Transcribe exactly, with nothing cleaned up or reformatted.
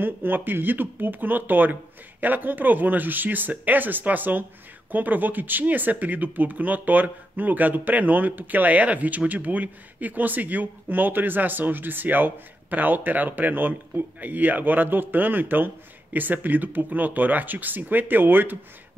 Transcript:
Um apelido público notório. Ela comprovou na justiça essa situação, comprovou que tinha esse apelido público notório no lugar do prenome, porque ela era vítima de bullying, e conseguiu uma autorização judicial para alterar o prenome, e agora adotando então esse apelido público notório. O artigo cinquenta e oito.